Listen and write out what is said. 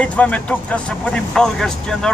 Идваме тук да събудим българския народ.